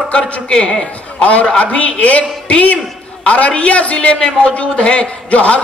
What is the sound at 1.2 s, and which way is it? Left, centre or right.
A man's voice, left.